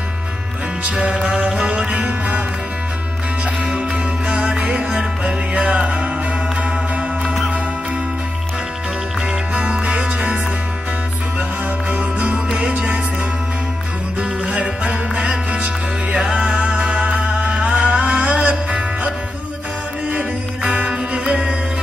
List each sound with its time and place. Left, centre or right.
0.8 s music: centre
1.9 s music: right
3.7 s music: right
7.2 s music: centre
9.5 s music: centre
11.9 s music: right
14.5 s music: right